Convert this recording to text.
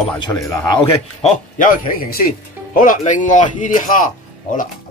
埋出嚟啦嚇。OK，好，有去擎一擎先。好啦，另外呢啲蝦，好啦。